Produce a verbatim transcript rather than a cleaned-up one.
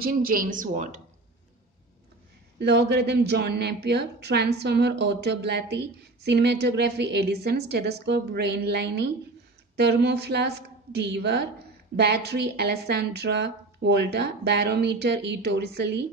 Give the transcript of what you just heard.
James Watt. Logarithm John Napier, transformer Otto Blathy, cinematography Edison, stethoscope Rain Liney, thermoflask Dewar, battery Alessandro Volta, barometer E Torricelli.